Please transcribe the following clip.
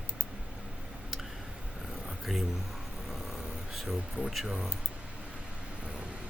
Окрім всього прочого,